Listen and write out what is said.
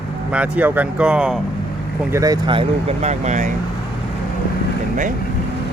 มาเที่ยวกันก็ คงจะได้ถ่ายรูปกันมากมาย เห็นไหม